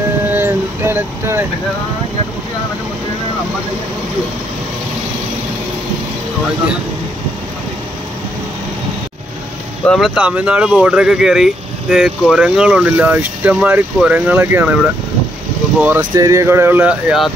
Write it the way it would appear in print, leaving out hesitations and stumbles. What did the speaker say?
അപ്പൊ നമ്മള് തമിഴ്നാട് ബോർഡറൊക്കെ കയറി. കുരങ്ങളുണ്ടല്ലോ, ഇഷ്ടംമാതിരി കുരങ്ങളൊക്കെയാണ് ഇവിടെ. ഫോറസ്റ്റ് ഏരിയ കൂടെയുള്ള യാത്ര.